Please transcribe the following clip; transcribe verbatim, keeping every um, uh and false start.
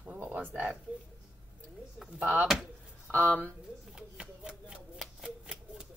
Well, what was that? Bob. Um,